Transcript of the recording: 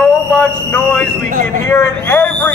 So much noise, we can hear it every.